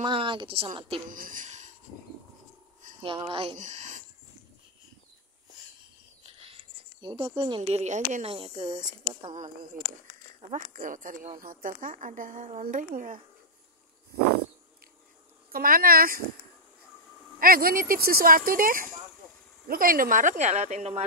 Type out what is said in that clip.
Gitu sama tim yang lain. Ya udah, aku nyendiri aja nanya ke siapa teman gitu, apa ke karyawan hotel, "Kak, ada laundry nggak?" Kemana? Eh, gue nitip sesuatu deh. Lu ke Indomaret nggak? Lewat Indomaret.